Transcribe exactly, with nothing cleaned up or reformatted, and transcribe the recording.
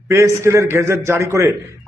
Pay স্কেলের gazette জারি করে।